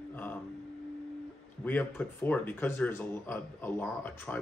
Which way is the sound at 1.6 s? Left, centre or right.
Centre.